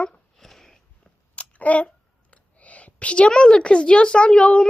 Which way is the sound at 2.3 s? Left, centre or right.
Left.